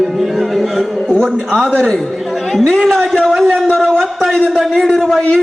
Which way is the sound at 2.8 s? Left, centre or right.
Centre.